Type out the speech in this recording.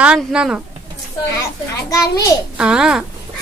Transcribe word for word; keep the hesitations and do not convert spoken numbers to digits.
అంటున్నాను. ఆ.